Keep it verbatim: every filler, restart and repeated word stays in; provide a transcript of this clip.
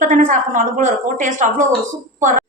தானே சாப்பிடணும் அது போல் இருக்கும். டேஸ்ட் அவ்வளோ ஒரு சூப்பர்.